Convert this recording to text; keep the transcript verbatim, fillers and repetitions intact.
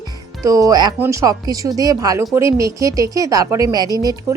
তো এখন সব কিছু দিয়ে ভালো করে মেখে টেখে তারপরে ম্যারিনেট করে।